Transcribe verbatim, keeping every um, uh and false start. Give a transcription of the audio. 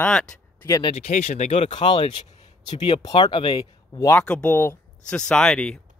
Not to get an education. They go to college to be a part of a walkable society.